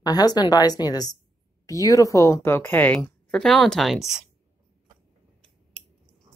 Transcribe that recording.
My husband buys me this beautiful bouquet for Valentine's.